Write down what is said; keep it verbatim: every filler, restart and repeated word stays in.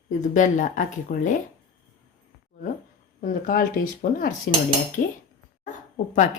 ಇದು ಬೆಲ್ಲ ಹಾಕಿಕೊಳ್ಳಿ. ಒಂದು ಕಾಲು ಟೀ ಸ್ಪೂನ್ ಅರಶಿನ ಹುಡಿ ಹಾಕಿ, ಉಪ್ಪು ಹಾಕಿ.